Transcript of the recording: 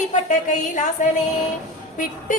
பட்ட கைலாசனே பிட்டு.